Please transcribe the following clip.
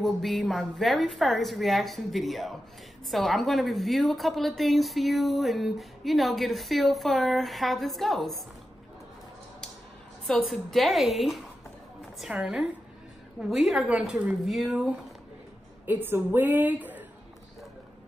Will be my very first reaction video. So I'm going to review a couple of things for you and, you know, get a feel for how this goes. So today, Turner, we are going to review, it's a wig.